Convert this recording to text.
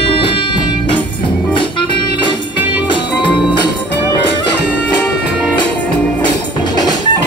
(no speech)